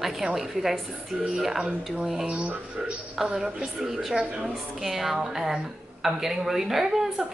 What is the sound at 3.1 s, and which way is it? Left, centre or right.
A woman's voice, centre.